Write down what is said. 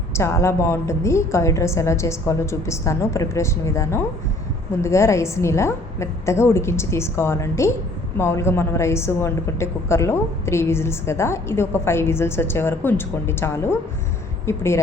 చాలా బాగుంటుంది. Curd rice ఎలా చేసుకోవాలో చూపిస్తాను ప్రిపరేషన్ విధానం. ముందుగా రైస్ని ఇలా మెత్తగా ఉడికించి తీసుకోవాలండి. మామూలుగా మనం రైస్ వండుకుంటే కుక్కర్లో 3 విజిల్స్ కదా, ఇది ఒక 5 విజిల్స్ వచ్చే వరకు ఉంచుకోండి చాలు. ఇప్పుడు ఈ